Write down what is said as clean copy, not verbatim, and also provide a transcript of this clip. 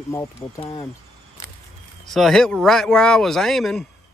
Multiple times. So I hit right where I was aiming.